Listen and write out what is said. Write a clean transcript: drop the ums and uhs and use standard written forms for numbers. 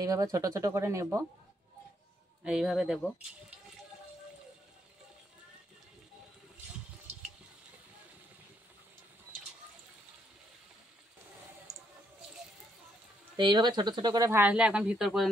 এইভাবে ছোট ছোট করে নেব, এইভাবে দেব। তো এইভাবে ছোট ছোট করে ভাজলে একদম ভিতর পর্যন্ত।